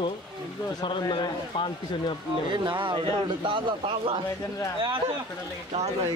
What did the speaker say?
সরান মানে পান পিছনে না, তাজা তাজা তাজা।